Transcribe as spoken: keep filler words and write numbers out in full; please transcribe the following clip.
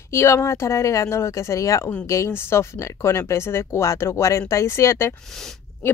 Y vamos a estar agregando lo que sería un Gain Softener con el precio de cuatro cuarenta y siete. Y